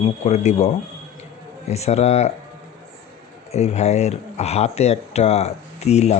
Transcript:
Remove করে দিব। এছাড়া এই ভাইয়ের হাতে একটা তিল।